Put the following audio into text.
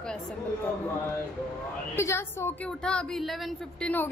Assemble करना। Just so के उठा, अभी 11:15 हो।